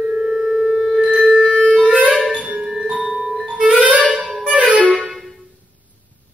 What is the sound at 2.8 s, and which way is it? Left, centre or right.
Music, right.